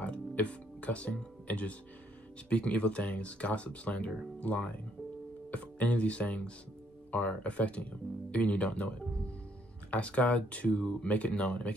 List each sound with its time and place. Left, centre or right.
0.0 s music: left
2.5 s speech: left